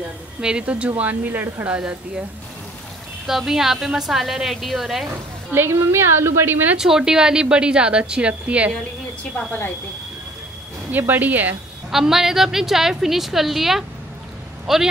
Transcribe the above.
मेरी तो जुबान भी लड़खड़ा जाती है। तो अभी यहाँ पे मसाला रेडी हो रहा है। लेकिन मम्मी आलू बड़ी में ना छोटी वाली बड़ी ज़्यादा अच्छी लगती है। ये वाली भी अच्छी पापा लाए थे। ये बड़ी है। अम्मा ने तो अपनी चाय फिनिश कर ली है और।